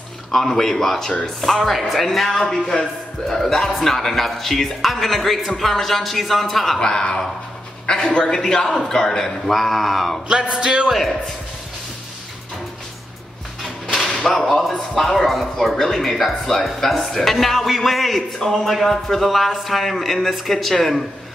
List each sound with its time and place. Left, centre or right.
0.3 s speech: centre
1.4 s speech: centre
6.8 s speech: left
7.8 s a sound: left
8.1 s a man's voice: left
8.6 s speech: centre
9.5 s speech: centre
10.3 s music: right
13.9 s speech: centre